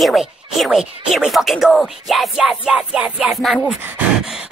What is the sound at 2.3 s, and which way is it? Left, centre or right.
Music, centre.